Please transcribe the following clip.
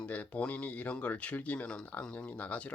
본인이 이런 걸 즐기면은 악령이 나가지를.